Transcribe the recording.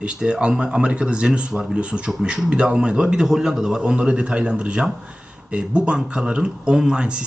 İşte Amerika'da Zenus var biliyorsunuz, çok meşhur. Bir de Almanya'da var. Bir de Hollanda'da var. Onları detaylandıracağım. Bu bankaların online